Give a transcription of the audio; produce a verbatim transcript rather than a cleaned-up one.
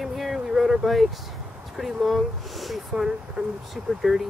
Came here, we rode our bikes. It's pretty long, pretty fun. I'm super dirty.